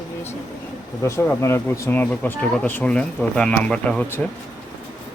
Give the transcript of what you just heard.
বিয়ে শাদী। তো দর্শক, আপনারা কুলসুম আপার কষ্টের কথা শুনলেন। তো তার নাম্বারটা হচ্ছে।